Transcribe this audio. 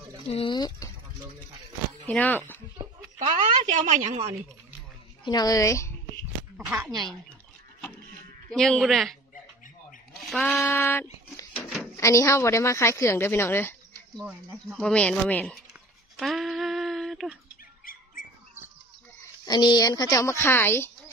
ນີ້ ພີ່ນ້ອງ. ປ້າ ຊິເອົາມາຫຍັງເນາະນີ້? ພີ່ນ້ອງເອີຍ. ກະທະໃຫຍ່. ຍັງບໍ່ນະ ປາດ ອັນນີ້ເຮົາບໍ່ໄດ້ມາຂາຍເຄື່ອງເດີພີ່ນ້ອງເດີ. ບໍ່ແມ່ນ ບໍ່ແມ່ນ ບໍ່ແມ່ນ. ປາດ ອັນນີ້ອັນເຂົາເຈົ້າເອົາມາຂາຍ.